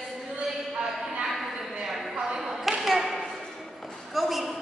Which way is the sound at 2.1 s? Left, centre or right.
Centre.